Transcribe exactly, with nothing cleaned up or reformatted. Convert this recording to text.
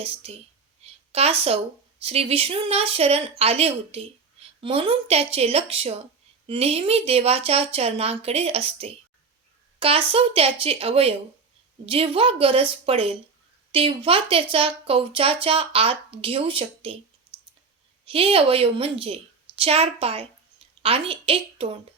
असते. कासव श्री विष्णूंना शरण आले होते, म्हणून त्याचे लक्ष नेहमी देवाच्या चरणांकडे असते. कासव त्याचे अवयव जेव्हा गरज पडेल तेव्हा त्याच्या कवचाच्या आत घेऊ शकते. हे अवयव म्हणजे चार पाय आणि एक तोंड.